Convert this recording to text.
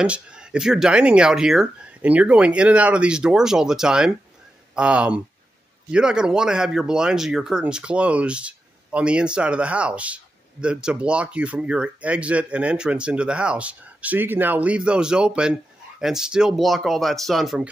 If you're dining out here and you're going in and out of these doors all the time, you're not going to want to have your blinds or your curtains closed on the inside of the house to block you from your exit and entrance into the house. So you can now leave those open and still block all that sun from